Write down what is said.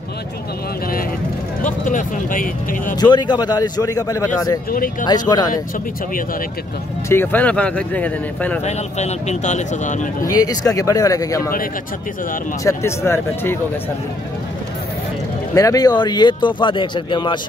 पाँचों का मांग रहे हैं, मुख्तलिफ हैं भाई। जोड़ी का बता दे, जोड़ी का पहले बता दे। जोड़ी का इसको हटा दे। 26-26 हजार एक एक का। ठीक है, फाइनल फाइनल कितने के देने? Final final final 45,000 में। ये इसका क्या, बड़े वाले का क्या मांग? बड़े का 36,000 मांग। 36,000 रुपये, ठीक हो गया सर जी। मेरा भी। और ये तोहफा देख सकते हैं।